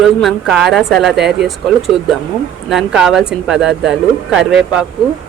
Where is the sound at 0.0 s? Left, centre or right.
Centre.